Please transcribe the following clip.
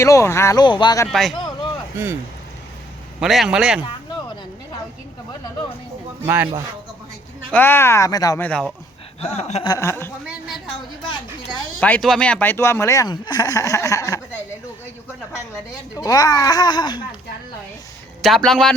โล 5 โลว่ากันไป โลโล มื้อแลง มื้อแลง 3 โลนั่น แม่เฒ่ากินกะเบิดละโลนึง แม่นบ่ ว้า แม่เฒ่า แม่เฒ่า บ่แม่นแม่เฒ่าอยู่บ้านที่ใด ไปตัวแม่ ไปตัวมื้อแลง ไปบ่ได้เลยลูกเอ้ย อยู่คนละพังละแดน ว้า บ้านจันลอย จับรางวัล